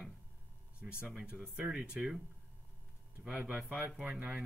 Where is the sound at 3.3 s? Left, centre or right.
Centre.